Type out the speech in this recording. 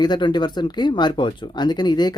మిగతా 20%కి మారిపోవచ్చు. అందుకని ఇదే.